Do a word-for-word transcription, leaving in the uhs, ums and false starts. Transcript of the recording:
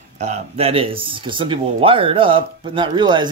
Uh, that is, 'cause some people will wire it up, but not realizing.